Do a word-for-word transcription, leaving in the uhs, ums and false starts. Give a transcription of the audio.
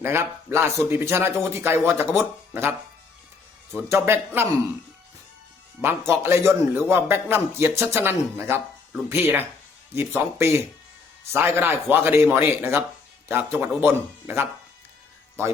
นะครับ ล่าสุดนี่ไปชนะเจ้าวุฒิไกรวจักรวุฒินะครับ ส่วนเจ้าแบ็กนัม บางกอกอะไรยนต์หรือว่าแบ็กนัมเกียรติชัชนันนะครับ รุ่นพี่นะยี่สิบสองปี ซ้ายก็ได้ขวาก็ดีหมอนี่นะครับ จากจังหวัดอุบลนะครับ